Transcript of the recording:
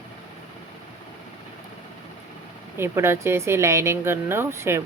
ఇప్పుడు వచ్చేసి లైనింగ్ను షేప్.